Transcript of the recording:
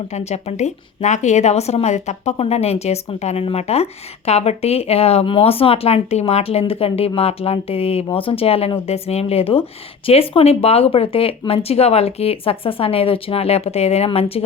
ఉంటాను చెప్పండి. నాకు ఏది అవసరమో అది తప్పకుండా నేను చేసుకుంటానన్నమాట. కాబట్టి మోసం అట్లాంటి మాటలు ఎందుకండి, మా అట్లాంటి మోసం చేయాలనే ఉద్దేశం ఏం లేదు. చేసుకొని బాగుపడితే మంచిగా వాళ్ళకి సక్సెస్ అనేది వచ్చినా, లేకపోతే ఏదైనా మంచిగా.